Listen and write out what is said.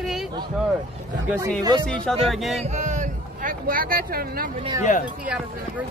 For sure. It's good seeing you. We'll see each other again. I got your number now. Yeah. Since he out of in the group.